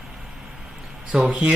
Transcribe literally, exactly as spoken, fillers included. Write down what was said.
So here.